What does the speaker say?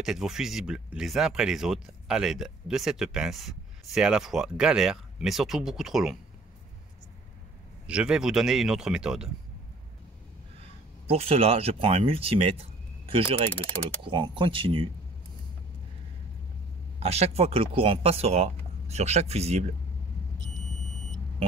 Peut-être vos fusibles les uns après les autres à l'aide de cette pince. C'est à la fois galère, mais surtout beaucoup trop long. Je vais vous donner une autre méthode. Pour cela, je prends un multimètre que je règle sur le courant continu. À chaque fois que le courant passera sur chaque fusible, on